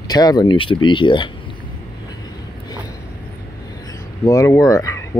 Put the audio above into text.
Tavern used to be here. A lot of work.